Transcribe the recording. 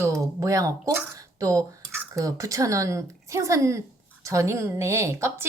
모양 없고 또 그 붙여놓은 생선 전인의 껍질.